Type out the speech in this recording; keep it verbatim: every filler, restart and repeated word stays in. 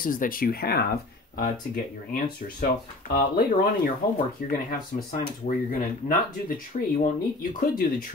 That you have uh, to get your answer. So uh, later on in your homework, you're gonna have some assignments where you're gonna not do the tree. You won't need, you could do the tree.